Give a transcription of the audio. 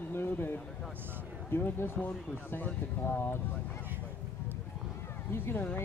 Lubin doing this one for Santa Claus. He's going to